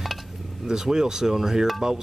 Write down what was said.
This wheel cylinder here bolts